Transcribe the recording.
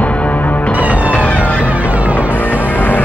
(no speech)